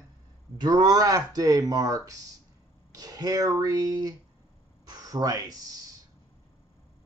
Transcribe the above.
Draft Day Marks, Carey Price.